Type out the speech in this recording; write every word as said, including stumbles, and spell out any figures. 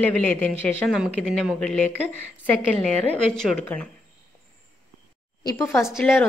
Level ചെയ്തതിന് ശേഷം നമുക്കിതിന്റെ മുകളിലേക്ക് സെക്കൻഡ് ലെയർ വെച്ച് കൊടുക്കണം. ഇപ്പോൾ ഫസ്റ്റ് ലെയർ.